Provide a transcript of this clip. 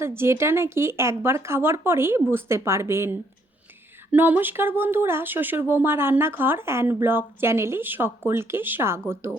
যেটা নাকি একবার খাওয়ার পরেই বুঝতে পারবেন। নমস্কার বন্ধুরা, শ্বশুর বৌমা রান্নাঘর অ্যান্ড ব্লগ চ্যানেলে সকলকে স্বাগত।